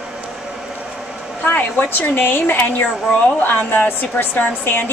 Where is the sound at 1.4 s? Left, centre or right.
Left.